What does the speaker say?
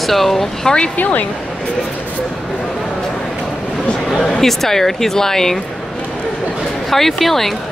So, how are you feeling? He's tired. He's lying. How are you feeling?